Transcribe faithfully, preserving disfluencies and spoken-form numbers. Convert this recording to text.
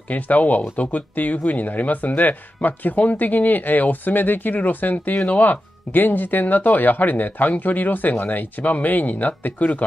券した方がお得っていう風になりますんで、まあ、基本的に、えー、お勧めできる路線っていうのは、現時点だとやはりね、短距離路線がね、一番メインになってくるか。